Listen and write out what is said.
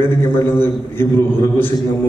ವೇದಿಕೆ ಮೇಲೆ ಇಬ್ಬರು ರಘು ಸಿಂಗಮ್.